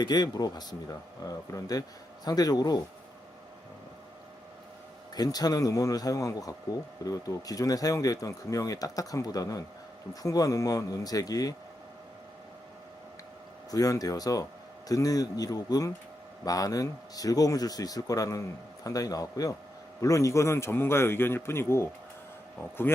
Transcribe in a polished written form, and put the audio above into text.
물어봤습니다. 그런데 상대적으로 괜찮은 음원을 사용한 것 같고, 그리고 또 기존에 사용되었던 금형의 딱딱함보다는 좀 풍부한 음원 음색이 구현되어서 듣는 이로금 많은 즐거움을 줄 수 있을 거라는 판단이 나왔고요. 물론 이거는 전문가의 의견일 뿐이고 구매